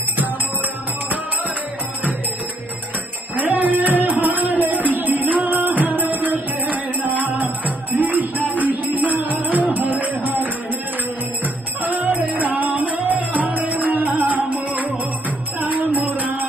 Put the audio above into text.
Rama Rama Hare Hare. Hare Krishna, Hare Krishna, Krishna Krishna, Hare Hare, Hare Rama, Hare Rama, Rama Rama.